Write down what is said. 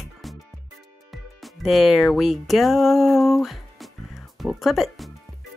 There we go. We'll clip it.